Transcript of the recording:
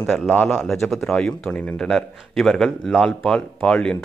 லாலா லஜபத் ராயும் துணை நின்றனர். இவர்கள் லால் பால் பால் என்று.